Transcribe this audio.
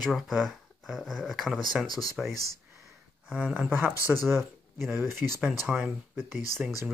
Up a kind of a sense of space, and perhaps as a, you know, if you spend time with these things and